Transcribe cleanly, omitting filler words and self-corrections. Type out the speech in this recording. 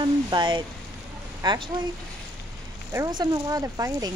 But actually, there wasn't a lot of fighting.